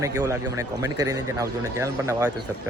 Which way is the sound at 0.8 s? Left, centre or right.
Centre.